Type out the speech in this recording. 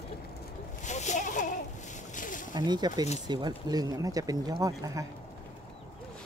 อันนี้จะเป็นศิวลึงน่าจะเป็นยอดนะคะ